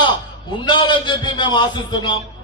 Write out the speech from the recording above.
ఉండాలని చెప్పి మేము ఆశిస్తున్నాం.